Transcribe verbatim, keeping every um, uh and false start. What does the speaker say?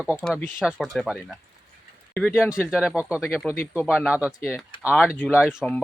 কখনো বিশ্বাস করতে পারি না। টিভিটেন শিলচরের পক্ষ থেকে প্রদীপ কুমার নাথ, আজকে আট জুলাই সোমবার।